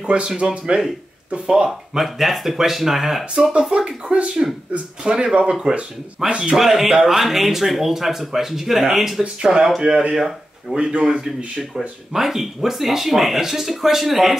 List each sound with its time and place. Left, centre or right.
0.0 s speech: right
2.0 s speech: centre
3.7 s speech: right
6.5 s speech: centre
9.2 s speech: right
10.8 s speech: right
12.1 s speech: centre